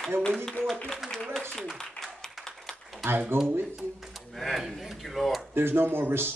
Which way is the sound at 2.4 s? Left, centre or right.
Centre.